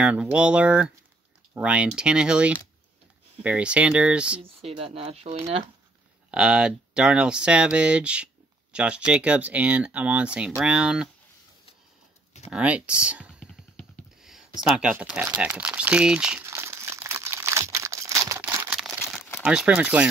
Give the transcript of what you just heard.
Darren Waller, Ryan Tannehill, Barry Sanders. You say that naturally now. Darnell Savage, Josh Jacobs, and Amon St. Brown. All right. Let's knock out the Fat Pack of Prestige. I'm just pretty much going